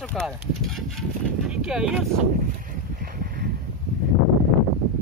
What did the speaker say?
Cara? Que que é isso?